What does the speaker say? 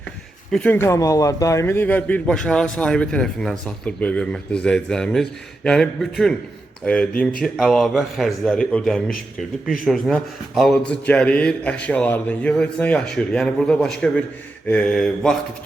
Bütün kommunallar daimidir və birbaşa sahibi tərəfindən satılır bu ev, hörmətli izləyicilərimiz. Yəni bütün deyim ki, əlavə xərcləri ödənmiş bir evdir. Bir sözlə alıcı gəlir, əşyalarını yığır, içinə yaşayır. Yəni burada başqa bir vaxt.